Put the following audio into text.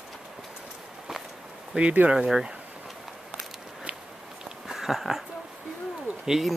What are you doing over there? So cute. You eating